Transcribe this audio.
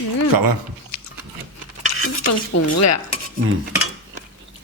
กลับมา เป็นฝูงเลยอะ อืม